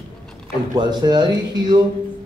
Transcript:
el cual será dirigido